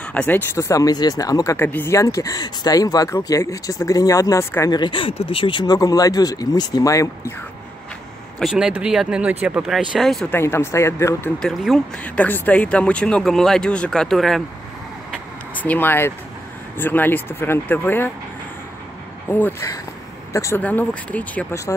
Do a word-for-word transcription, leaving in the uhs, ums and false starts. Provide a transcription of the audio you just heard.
А знаете, что самое интересное? А мы как обезьянки стоим вокруг. Я, честно говоря, не одна с камерой. Тут еще очень много молодежи. И мы снимаем их. В общем, на этой приятной ноте я попрощаюсь. Вот они там стоят, берут интервью. Также стоит там очень много молодежи, которая снимает журналистов РЕН-ТВ. Вот. Так что до новых встреч. Я пошла.